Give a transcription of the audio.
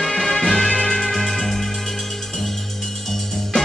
(no speech)